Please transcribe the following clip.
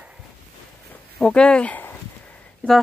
Oke, kita